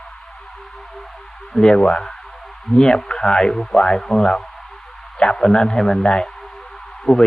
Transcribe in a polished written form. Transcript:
เรียกว่า เงียบคายอุบายของเรา จับอันนั้นให้มันได้ ผู้ไป